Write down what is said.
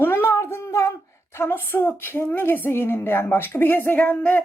Bunun ardından Thanos'u kendi gezegeninde, yani başka bir gezegende.